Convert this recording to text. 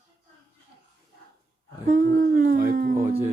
와이프가 어제.